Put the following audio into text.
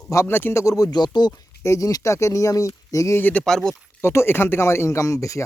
ভাবনা চিন্তা করব, যত এই জিনিসটাকে নিয়ে আমি এগিয়ে যেতে পারবো, তত এখান থেকে আমার ইনকাম বেশি।